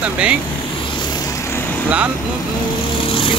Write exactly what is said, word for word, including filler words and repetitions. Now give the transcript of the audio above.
Também lá no, no, no